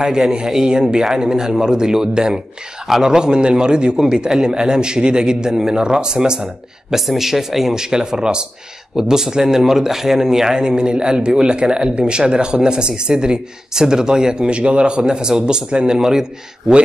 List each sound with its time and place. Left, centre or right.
0.0 s speech: centre
7.0 s speech: centre